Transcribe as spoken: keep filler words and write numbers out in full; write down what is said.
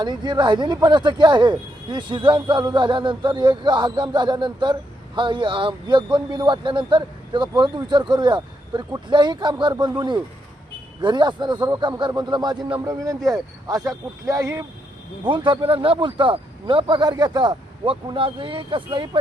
आणि जी राहिलेली पन्नास टक्के आहे ती सीझन चालू झाल्यानंतर, एक हंगाम झाल्यानंतर, हा एक दोन बिल वाटल्यानंतर त्याचा परत विचार करूया. तरी कुठल्याही कामगार बंधूंनी, घरी असणाऱ्या सर्व कामगार बंधूला माझी नम्र विनंती आहे, अशा कुठल्याही भूलथापेला न बोलता, न पगार घेता व कुणाचाही कसलाही.